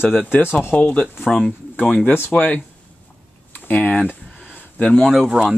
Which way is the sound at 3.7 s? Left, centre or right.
Left.